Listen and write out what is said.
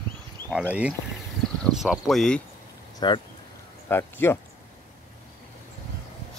Olha aí, eu só apoiei, certo? Tá aqui, ó.